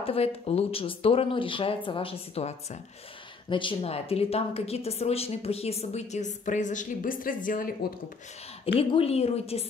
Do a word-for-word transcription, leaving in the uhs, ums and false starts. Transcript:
Лучшую сторону решается ваша ситуация. Начинает. Или там какие-то срочные плохие события произошли, быстро сделали откуп. Регулируйте.